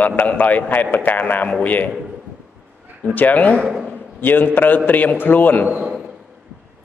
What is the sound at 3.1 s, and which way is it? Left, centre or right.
A man's voice, left.